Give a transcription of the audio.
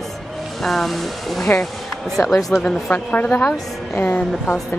Where the settlers live in the front part of the house and the Palestinians.